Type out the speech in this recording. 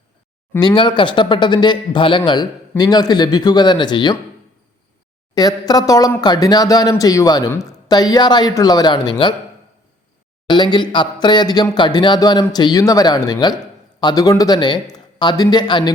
നിങ്ങൾ കഷ്ടപ്പെട്ടതിന്റെ ഫലങ്ങൾ നിങ്ങൾക്ക് ലഭിക്കുക തന്നെ ചെയ്യും. എത്രത്തോളം കഠിനാധ്വാനം ചെയ്യുവാനും തയ്യാറായിട്ടുള്ളവരാണ് നിങ്ങൾ, അല്ലെങ്കിൽ അത്രയധികം കഠിനാധ്വാനം ചെയ്യുന്നവരാണ് നിങ്ങൾ. അതുകൊണ്ട് തന്നെ അതിന്റെ